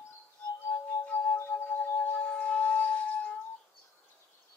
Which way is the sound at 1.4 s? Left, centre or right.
Centre.